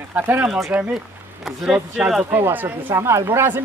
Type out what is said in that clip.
A teraz możemy zrobić albo koła sobie same, albo razem.